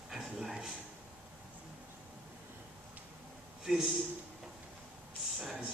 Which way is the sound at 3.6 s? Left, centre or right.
Centre.